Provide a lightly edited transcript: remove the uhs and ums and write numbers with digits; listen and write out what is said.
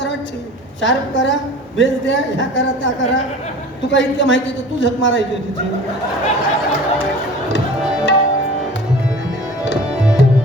करा, शार्प करा, बेस द्या, ह्या करा, त्या करा. तुका इतक्या माहिती तर तू झक मारायची होती ती.